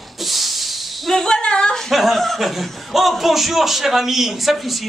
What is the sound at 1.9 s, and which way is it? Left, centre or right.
A man's voice, centre.